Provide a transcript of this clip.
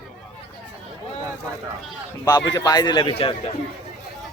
बाबूचे पाय दिले बिचार.